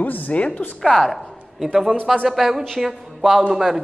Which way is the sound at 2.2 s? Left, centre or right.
Centre.